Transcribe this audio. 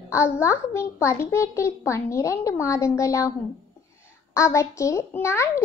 அல்லாஹ்வின் பதிவேட்டில் 12 மாதங்களாகும். அவற்றில் 4.